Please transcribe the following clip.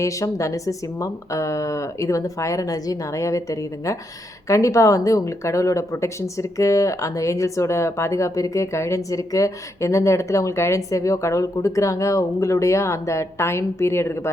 மேஷம், தனுசு, சிம்மம், இது வந்து ஃபயர் எனர்ஜி நிறையாவே தெரியுதுங்க. கண்டிப்பாக வந்து உங்களுக்கு கடவுளோட ப்ரொடெக்ஷன்ஸ் இருக்குது, அந்த ஏஞ்சல்ஸோட பாதுகாப்பு இருக்குது, கைடன்ஸ் இருக்குது. எந்தெந்த இடத்துல உங்களுக்கு கைடன்ஸ் தேவையோ கடவுள் கொடுக்குறாங்க. உங்களுடைய அந்த டைம் பீரியட் இருக்குது.